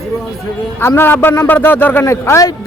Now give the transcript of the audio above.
আপনার আব্বার নাম্বার দেওয়ার দরকার নেই। এই।